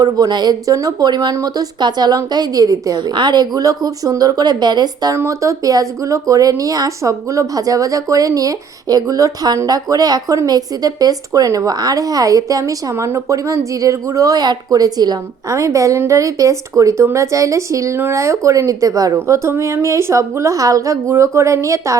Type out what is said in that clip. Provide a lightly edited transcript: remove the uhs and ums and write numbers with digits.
করবো না, এর জন্য পরিমাণ মতো কাঁচা লঙ্কাই দিয়ে দিতে হবে। আর এগুলো খুব সুন্দর করে ব্যারেস্তার মতো পেঁয়াজগুলো করে নিয়ে আর সবগুলো ভাজা ভাজা করে নিয়ে এগুলো ঠান্ডা করে এখন মিক্সিতে পেস্ট করে নেব। আর হ্যাঁ, এতে আমি সামান্য পরিমাণ জিরের গুঁড়োও অ্যাড করেছিলাম। আমি ব্লেন্ডারই পেস্ট করি, তোমরা চাইলে শিলনোড়ায়ও করে নিতে পারো। প্রথমে আমি এই সবগুলো হালকা গুঁড়ো করে নিয়ে তার